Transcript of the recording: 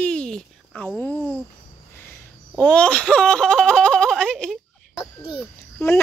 เอา โอ้ย มัน